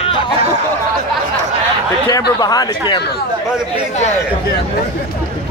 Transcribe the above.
The camera behind the camera. By the PK.